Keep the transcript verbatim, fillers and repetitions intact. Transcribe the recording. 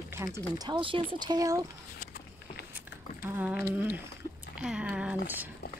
Can't even tell she has a tail. Um, and